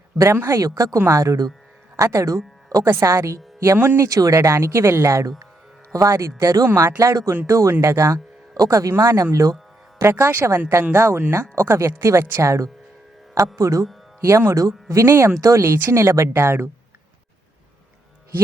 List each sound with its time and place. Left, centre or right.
0.5 s speech: right
0.9 s speech: right
2.6 s music: right
2.9 s speech: right
3.2 s speech: right
4.4 s speech: right
5.9 s speech: right
6.7 s speech: right
7.4 s speech: right
10.0 s speech: right